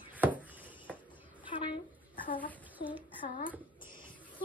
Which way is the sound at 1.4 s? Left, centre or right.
Centre.